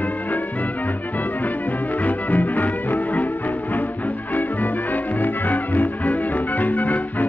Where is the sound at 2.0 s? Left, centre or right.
Left.